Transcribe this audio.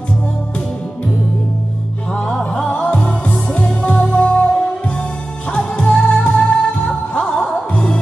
하늘아.